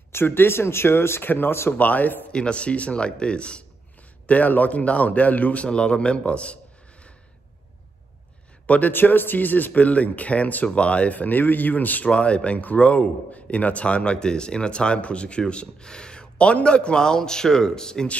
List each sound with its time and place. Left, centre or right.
0.1 s speech: left
1.7 s speech: left
2.3 s speech: left
4.3 s speech: left
5.7 s speech: centre
8.6 s a man's voice: left
8.9 s speech: left
12.1 s speech: left